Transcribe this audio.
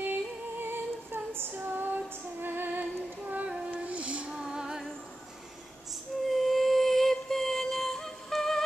Infant so tender and mild, sleep in.